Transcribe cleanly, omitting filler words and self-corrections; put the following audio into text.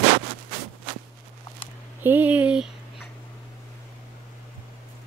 Hey.